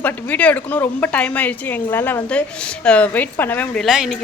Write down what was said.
But video எடுக்கணும், ரொம்ப time ஆயிடுச்சு. எங்களால் வந்து வெயிட் பண்ணவே முடியல. இன்றைக்கி.